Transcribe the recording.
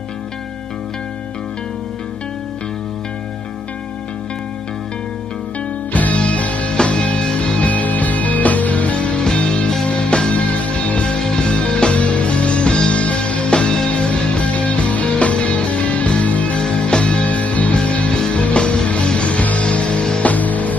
(no speech)